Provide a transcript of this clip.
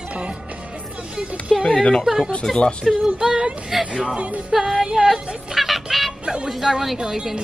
Pity they're not cups, they're glasses. Which is ironic, you can.